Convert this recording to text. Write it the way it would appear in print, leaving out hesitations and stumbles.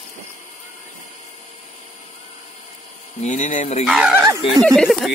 മീനിനെ മൃഗീയമായി.